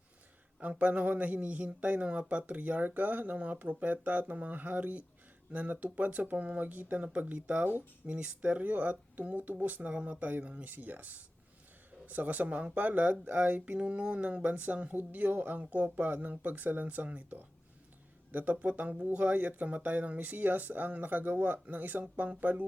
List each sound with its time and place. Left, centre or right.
0.6 s speech: right
10.7 s speech: right
13.7 s speech: right